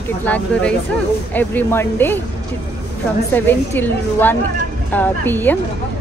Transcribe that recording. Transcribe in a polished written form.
Market लाग्दो रहेछ every Monday from 7 till 1 PM.